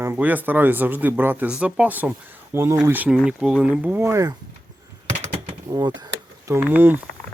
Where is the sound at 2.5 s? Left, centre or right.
Right.